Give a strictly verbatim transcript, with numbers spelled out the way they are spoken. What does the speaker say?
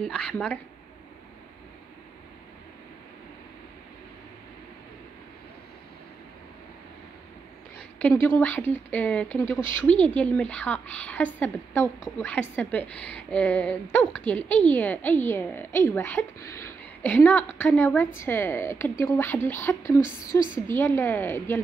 الأحمر. كنديروا واحد كنديروا شوية ديال الملحة حسب الذوق وحسب الذوق ديال اي اي اي واحد. هنا قنوات كديروا واحد الحك مسوس ديال ديال.